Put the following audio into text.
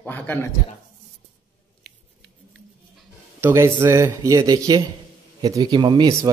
वहाँ का नज़ारा। तो गाइस ये देखिए हेतवी की मम्मी इस वक्त।